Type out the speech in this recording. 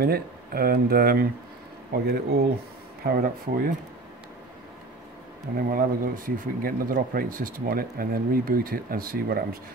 Minute, and I'll get it all powered up for you, and then we'll have a go to see if we can get another operating system on it and then reboot it and see what happens.